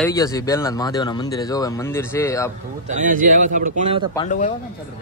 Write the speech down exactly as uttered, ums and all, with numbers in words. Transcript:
આવી ગયા છે બેલનાથ મહાદેવના મંદિરે. જો મંદિર છે આ અહીંયા જે આવ્યા હતા આપણે, કોણ આવ્યા હતા? પાંડવો આવ્યા હતા ને?